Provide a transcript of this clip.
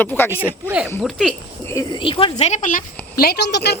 পোকা গেছে। পুরো ভর্তি ই কর যাইরে পারলা লাইট অন্ধকার।